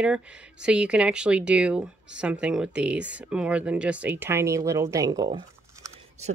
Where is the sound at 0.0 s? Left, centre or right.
Centre.